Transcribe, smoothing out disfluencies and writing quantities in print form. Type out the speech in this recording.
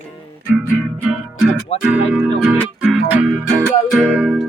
What like.